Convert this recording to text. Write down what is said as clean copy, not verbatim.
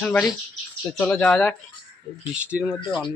বাড়ি। তো চলো যাওয়া যাক। এই বৃষ্টির মধ্যে।